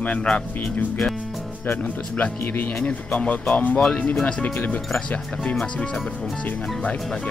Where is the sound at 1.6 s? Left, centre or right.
Left.